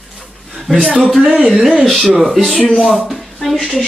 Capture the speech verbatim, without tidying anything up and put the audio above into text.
Mais s'il te plaît, lèche, essuie-moi. Manu, je te